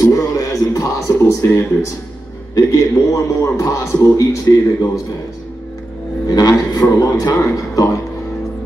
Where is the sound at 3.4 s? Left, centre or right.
Left.